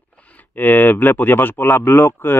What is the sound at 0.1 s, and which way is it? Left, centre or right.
Speech, centre.